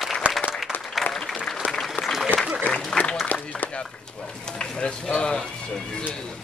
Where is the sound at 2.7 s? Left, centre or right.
Left.